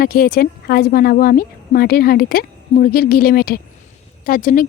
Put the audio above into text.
খেয়েছেন। আজ বানাবো আমি মাটির হাঁড়িতে মুরগির গিলে মেটে। তার জন্য।